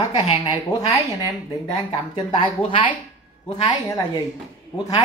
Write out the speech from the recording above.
Cái hàng này của Thái nha anh em, Điền đang cầm trên tay của Thái. Của Thái nghĩa là gì? Của Thái.